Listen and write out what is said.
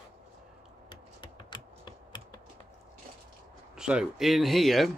So in here